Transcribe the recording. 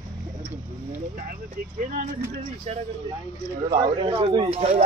इशारा करते.